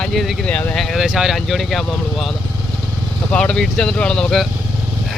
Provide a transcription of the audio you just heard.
ചെയ്തിരിക്കുന്നത്. അത് ഏകദേശം ഒരു 5 മണിയൊക്കെ ആകുമ്പോൾ നമ്മൾ പോകാമെന്ന്. അപ്പോൾ അവിടെ വീട്ടിൽ ചെന്നിട്ട് വേണം നമുക്ക്.